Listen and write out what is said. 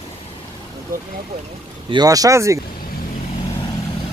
Întorc înapoi, nu? Eu așa zic.